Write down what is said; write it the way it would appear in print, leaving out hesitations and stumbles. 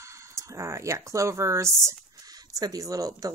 Yeah, clovers. It's got these little, the